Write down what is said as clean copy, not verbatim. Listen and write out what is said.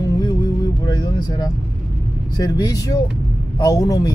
Un wiu, wiu, wiu, por ahí, ¿dónde será? Servicio a uno mismo.